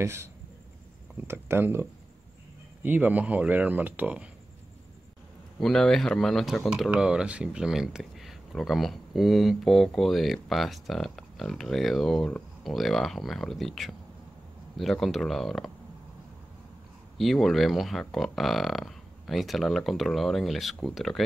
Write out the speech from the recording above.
Contactando y vamos a volver a armar todo. Una vez armada nuestra controladora, simplemente colocamos un poco de pasta alrededor o debajo, mejor dicho, de la controladora y volvemos a instalar la controladora en el scooter, ¿ok?